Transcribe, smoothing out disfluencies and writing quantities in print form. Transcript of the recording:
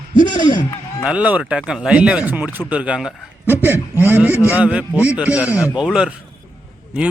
நல்ல ஒரு டேக்கன் லைன்லேயே வச்சு முடிச்சு விட்டு இருக்காங்க. நல்லாவே போட்டு இருக்காருங்க பவுலர். நியூ.